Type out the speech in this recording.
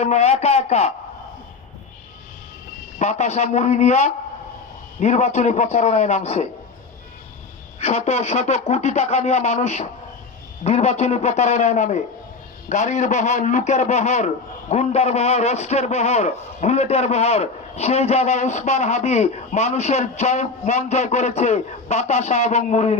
একা একা বাতাসা মুড়ি নিয়ে নির্বাচনী প্রচারণায় নামছে। শত শত কোটি টাকা নিয়ে মানুষ নির্বাচনী প্রতারণায় নামে। গাড়ির বহর, লুকের বহর, গুন্ডার বহর, রোস্টের বহর, বুলেটের বহর। সেই জায়গায় উসমান হাদি মানুষের মন জয় করেছে বাতাসা এবং মুড়ি।